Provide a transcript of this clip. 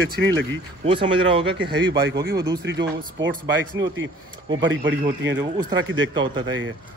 अच्छी नहीं लगी। वो समझ रहा होगा कि हैवी बाइक होगी, वो दूसरी जो स्पोर्ट्स बाइक्स नहीं होती वो बड़ी बड़ी होती हैं, जो उस तरह की देखता होता था ये।